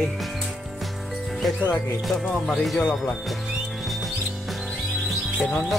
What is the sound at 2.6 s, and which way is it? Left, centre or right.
Speech, centre.